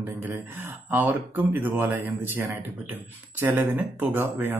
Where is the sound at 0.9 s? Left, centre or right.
Right.